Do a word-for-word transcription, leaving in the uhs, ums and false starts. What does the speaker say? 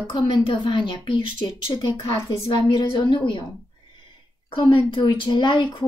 Komentowania. Piszcie, czy te karty z Wami rezonują. Komentujcie, lajkujcie.